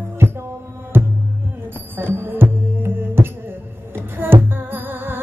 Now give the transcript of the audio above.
ดม สักมือ ถ้าหา